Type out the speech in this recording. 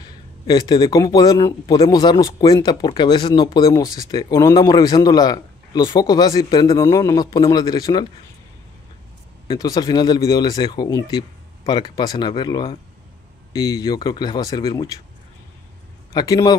De cómo podemos darnos cuenta, porque a veces no podemos, o no andamos revisando los focos, ¿verdad? Si prenden o no, nomás ponemos la direccional. Entonces al final del video les dejo un tip para que pasen a verlo, ¿verdad? Y yo creo que les va a servir mucho. Aquí nomás.